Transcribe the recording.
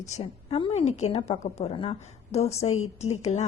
Kitchen. நம்ம இன்றைக்கி என்ன பார்க்க போகிறோன்னா, தோசை இட்லிக்கெல்லாம்.